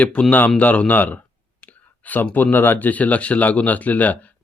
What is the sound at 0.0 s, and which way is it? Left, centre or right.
Speech, left.